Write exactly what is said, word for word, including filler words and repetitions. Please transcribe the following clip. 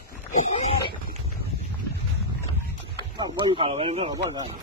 那我就看了，我就看了，我。